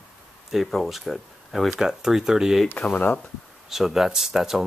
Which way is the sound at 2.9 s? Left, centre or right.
Left.